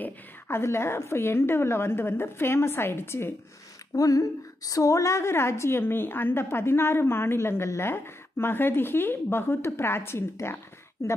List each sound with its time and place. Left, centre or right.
0.5 s a woman's voice: left
3.9 s a woman's voice: left
10.4 s a sound: left